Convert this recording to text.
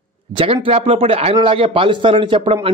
జగన్ ట్రాప్లో పడి ఆయనలాగే పాలిస్తానని చెప్పడం.